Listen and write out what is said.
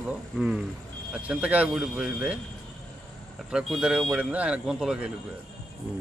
ఆ చింతకాయ ఊడిపోయింది, ఆ ట్రక్కు తిరగబడింది, ఆయన గుంతలోకి వెళ్ళిపోయాడు.